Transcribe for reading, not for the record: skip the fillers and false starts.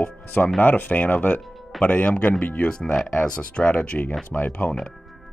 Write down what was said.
So I'm not a fan of it, but I am going to be using that as a strategy against my opponent.